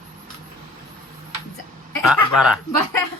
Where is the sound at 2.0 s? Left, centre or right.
Centre.